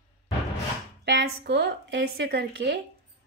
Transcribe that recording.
प्याज को ऐसे करके।